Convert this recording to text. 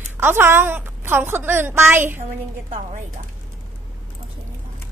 เอาทองของคนอื่นไป แล้วมันยังจะต่อมาอีกเหรอ โอเคไม่ต่อ